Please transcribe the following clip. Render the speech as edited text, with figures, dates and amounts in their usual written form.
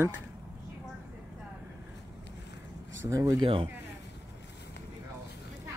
So there we go.